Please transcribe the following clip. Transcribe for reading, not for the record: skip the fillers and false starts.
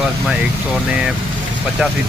વર્ષમાં 150.